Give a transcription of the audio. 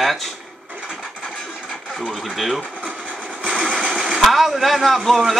Match. See what we can do. How did that not blow?